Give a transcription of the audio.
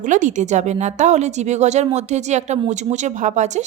দিতে যাবেন না, তাহলে জিভে গজার মধ্যে যে একটা মুচমুচে ভাব আছে।